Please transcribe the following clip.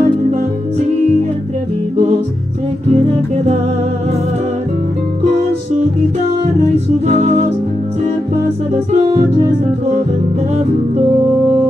Si entre amigos se quiere quedar, con su guitarra y su voz se pasa las noches el joven cantor.